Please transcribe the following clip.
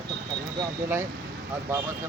करण्यात आलेलं आहे. आज बाबासाहेब.